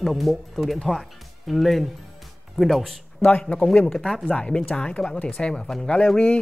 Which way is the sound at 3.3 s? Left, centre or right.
Left.